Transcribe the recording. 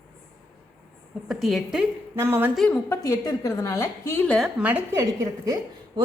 38. நம்ம வந்து 38 இருக்கிறதுனால கீழே மடக்கி அடிக்கிறதுக்கு.